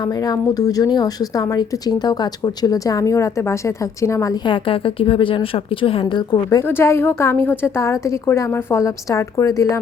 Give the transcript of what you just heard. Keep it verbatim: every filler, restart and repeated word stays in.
আমার আম্মু দুজনেই অসুস্থ, আমার একটু চিন্তাও কাজ করছিল যে আমিও রাতে বাসায় থাকছি না, মালিহা একা একা কিভাবে যেন সবকিছু হ্যান্ডেল করবে। তো যাই হোক, আমি হচ্ছে তাড়াতাড়ি করে আমার follow up start করে দিলাম।